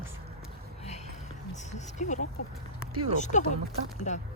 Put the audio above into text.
З півроку. Півроку тому, так? Да.